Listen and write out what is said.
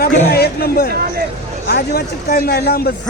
एक नंबर, अजिबात काय नाही, लांबच.